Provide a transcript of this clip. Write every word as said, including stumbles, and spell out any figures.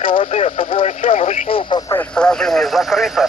К В Д Т Б С М вручную поставить положение закрыто.